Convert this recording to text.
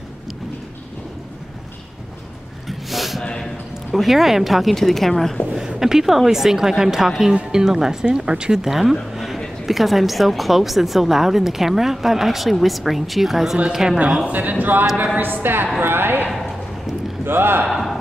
Well, here I am talking to the camera, and people always think like I'm talking in the lesson or to them because I'm so close and so loud in the camera, but I'm actually whispering to you guys in the camera. Don't sit and drive every step, right? Good.